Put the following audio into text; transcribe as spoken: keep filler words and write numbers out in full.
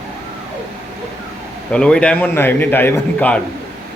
তাহলে ওই ডায়মন্ড না, এমনি ডায়মন্ড কার্ড।